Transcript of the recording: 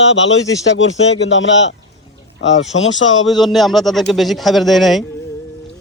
ভালোই চেষ্টা করছে, কিন্তু আমরা সমস্যা হবে জন্য আমরা তাদেরকে বেশি খাবার দেই নাই।